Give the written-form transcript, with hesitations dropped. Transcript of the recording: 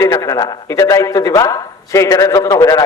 আপনারা এটা দায়িত্ব দিবা, সেইটারে যত্ন করে রাখবে।